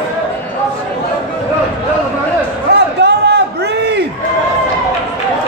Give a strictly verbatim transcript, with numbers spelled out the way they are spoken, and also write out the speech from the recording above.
Abdullah, breathe!